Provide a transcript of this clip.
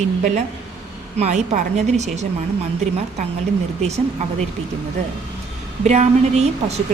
പിൻബലമായി പറഞ്ഞതിനു ശേഷമാണ് മന്ത്രിമാർ തങ്ങളുടെ നിർദ്ദേശം അവതരിപ്പിക്കുന്നത്. ബ്രാഹ്മണരെയും പശുക്കളെയും.